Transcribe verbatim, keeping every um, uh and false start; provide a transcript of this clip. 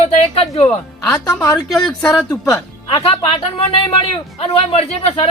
તો એક જ જોવા. આ તો મારું કેવું એક શરત ઉપર. આખા પાટણમાં નહીં મળ્યું અને ઓય મળશે તો.